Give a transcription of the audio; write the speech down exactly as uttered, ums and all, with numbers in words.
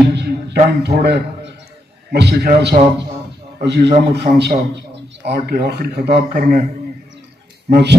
Time थोड़ा है। मसी खैर साहब, अजीज़ अहमद खान साहब आके आखिरी खिताब करने। मैं।